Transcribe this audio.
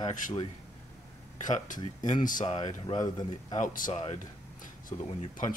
Actually cut to the inside rather than the outside, so that when you punch